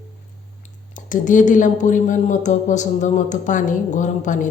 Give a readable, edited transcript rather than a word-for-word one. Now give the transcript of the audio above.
তো দিয়ে দিলাম পরিমাণ মতো পছন্দ মতো পানি, গরম পানি।